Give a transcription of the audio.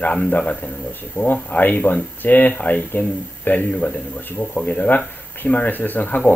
람다가 되는 것이고 i번째 eigenvalue가 되는 것이고 거기에다가 p-1승하고.